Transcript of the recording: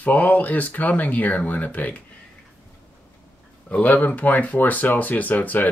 Fall is coming here in Winnipeg. 11.4 Celsius outside.